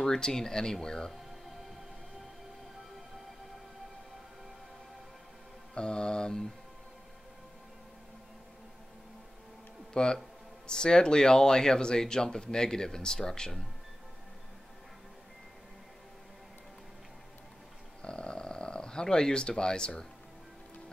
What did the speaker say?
Routine anywhere. But sadly, all I have is a jump if negative instruction. How do I use divisor?